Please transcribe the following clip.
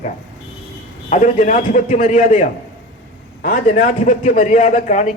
അതൊരു ജനാധിപത്യ മര്യാദയാണ്. ആ ജനാധിപത്യ മര്യാദ.